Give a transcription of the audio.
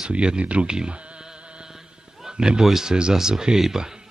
Su jedni drugima: Ne boj se za Suhejba.